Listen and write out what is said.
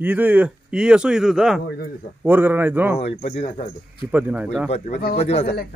ಇದು ಈ ಹಸು ಇದ್ರದಾ? ಇದು ಸರ್. ಓರ್ಗರನ ಇದು? 20 ದಿನ ಸರ್ ಅದು. 20 ದಿನ ಆಯ್ತಾ? 20 ದಿನ ಸರ್.